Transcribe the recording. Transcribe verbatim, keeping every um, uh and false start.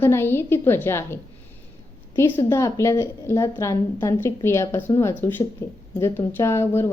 नाही आहे, ती त्वचा आहे. ती सुद्धा आपल्याला त्रां तांत्रिक क्रियापासून वाचवू शकते. जर तुमच्यावर.